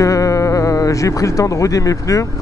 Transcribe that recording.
J'ai pris le temps de roder mes pneus.